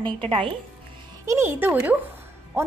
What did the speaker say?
ആയി. ഇനി ഇതൊരു